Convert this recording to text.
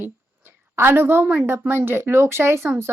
अनुभव मंडप म्हणजे लोकशाही संसद.